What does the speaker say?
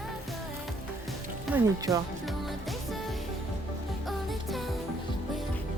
Ну нічого.